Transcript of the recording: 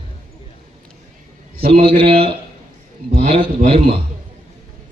સમગ્ર ભારતભરમાં.